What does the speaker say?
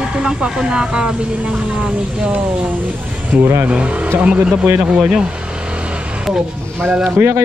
Dito lang po ako nakakabili ng mga medyo Mura, no? Tsaka maganda po yan nakuha nyo. Malalaman. Kuya,